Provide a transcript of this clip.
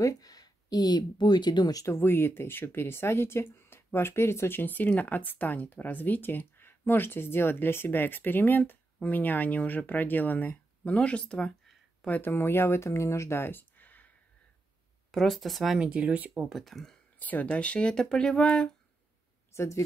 И будете думать, что вы это еще пересадите, ваш перец очень сильно отстанет в развитии. Можете сделать для себя эксперимент. У меня они уже проделаны множество, поэтому я в этом не нуждаюсь. Просто с вами делюсь опытом. Все, дальше я это поливаю. Задвигаю.